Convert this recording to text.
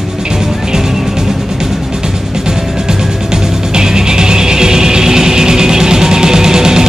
(no speech)